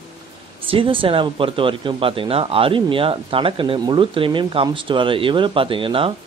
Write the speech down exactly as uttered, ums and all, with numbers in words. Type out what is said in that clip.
ஸ்ரீதர் சேனாவை பொறுத்த வரைக்கும் பார்த்தீங்கன்னா அருமையாக தனக்குன்னு முழு திறமையும் காமிச்சிட்டு வர இவர் பார்த்தீங்கன்னா.